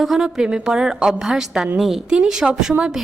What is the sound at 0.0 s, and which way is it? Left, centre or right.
A woman's voice, centre.